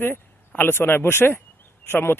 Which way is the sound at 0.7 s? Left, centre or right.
Left.